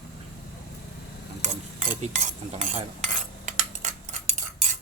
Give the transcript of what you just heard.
ขั้นตอนใส่พริกขั้นตอนสุดท้ายแล้ว